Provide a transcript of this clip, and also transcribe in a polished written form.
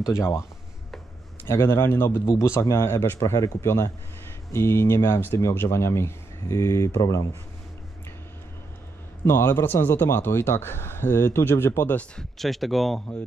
To działa. Ja generalnie na obydwu busach miałem Eberspächery kupione i nie miałem z tymi ogrzewaniami problemów. No ale wracając do tematu i tak, tu gdzie będzie podest, część tego